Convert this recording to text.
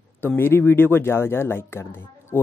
तो मेरी वीडियो को ज़्यादा से ज़्यादा लाइक कर दें। और।